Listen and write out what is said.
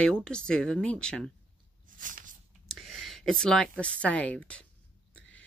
They all deserve a mention. It's like the saved.